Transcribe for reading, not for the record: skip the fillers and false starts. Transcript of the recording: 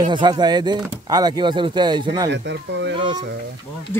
Esa salsa es de... Ah, la que iba a hacer usted adicional. Estar poderosa.